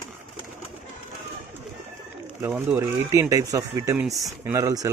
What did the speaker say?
இதில் வந்து ஒரு 18 types of vitamins, minerals.